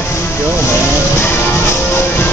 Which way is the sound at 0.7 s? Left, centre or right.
Left.